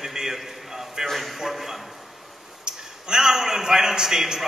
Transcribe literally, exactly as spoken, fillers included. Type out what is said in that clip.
To be a, a very important one. Well, now I want to invite on stage.